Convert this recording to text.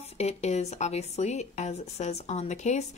It is obviously, as it says on the case,